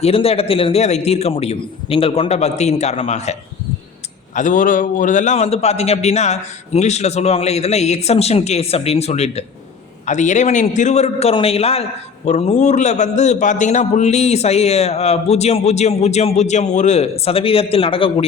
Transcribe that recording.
இருந்த இடத்திலிருந்தே அதை தீர்க்க முடியும் நீங்கள் கொண்ட பக்தியின் காரணமாக. அது ஒரு இதெல்லாம் வந்து பார்த்தீங்க அப்படின்னா இங்கிலீஷில் சொல்லுவாங்களே, இதெல்லாம் எக்ஸம்ஷன் கேஸ் அப்படின்னு சொல்லிட்டு. அது இறைவனின் திருவருட்கருணைகளால் ஒரு 100ல் வந்து பார்த்தீங்கன்னா 0.00001% நடக்கக்கூடிய.